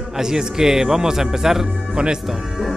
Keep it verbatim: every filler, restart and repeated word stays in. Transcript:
Así es que vamos a empezar con esto.